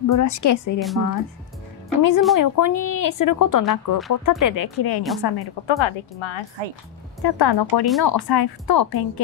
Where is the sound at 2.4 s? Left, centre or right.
Left.